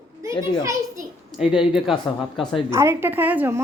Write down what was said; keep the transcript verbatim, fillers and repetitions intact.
এদিকে আও। এইটা এইটা কাঁচা ভাত কাঁচাই দি। আরেকটা খায়া যাও।